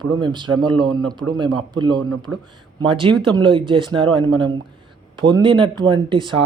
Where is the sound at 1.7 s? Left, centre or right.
Centre.